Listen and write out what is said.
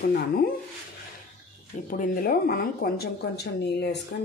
ఇప్పుడు ఇందులో మనం కొంచెం కొంచెం నీళ్ళు వేసుకొని.